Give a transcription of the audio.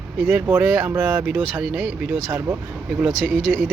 ঈদের পরে আমরা ভিডিও ছাড়ি নাই, ভিডিও ছাড়বো। এগুলো হচ্ছে ঈদের।